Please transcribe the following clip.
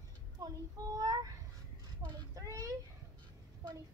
24, 23, 24.